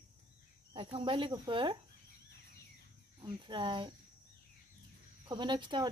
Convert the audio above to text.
गायखांबाय लोगोफोर। ओमफ्राय कमेन्टआव खिन्थाहर।